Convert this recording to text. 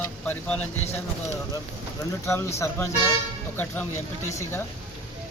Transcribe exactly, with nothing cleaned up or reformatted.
పరిపాలన చేశాను. ఒక రెండు టర్మ్లు సర్పంచ్గా, ఒక టర్మ్ ఎంపీటీసీగా.